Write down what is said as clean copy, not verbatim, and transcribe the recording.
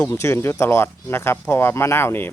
ชุ่มชื้นอยู่ตลอดนะครับ เพราะว่ามะนาวนี่